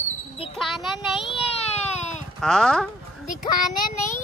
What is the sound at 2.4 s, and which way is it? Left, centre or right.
Speech, centre.